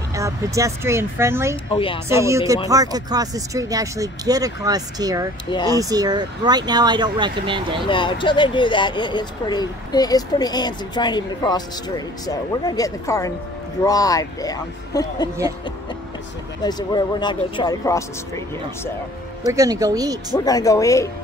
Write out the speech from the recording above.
Pedestrian friendly. Oh yeah. So you could park across the street and actually get across here easier. Right now, I don't recommend it. No, until they do that, it's pretty antsy trying even to cross the street. So we're gonna get in the car and drive down. Yeah. They said we're not gonna try to cross the street here. So we're gonna go eat. We're gonna go eat.